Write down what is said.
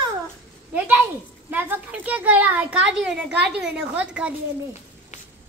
بیٹا ہی، میں پکڑ کے کھڑا، کھادی ویندے، کھادی ویندے، خود کھادی ویندے۔